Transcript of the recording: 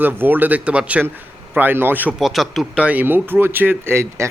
ভোল্ডে দেখতে পাচ্ছেন প্রায় 975টা ইমোট রয়েছে। এই।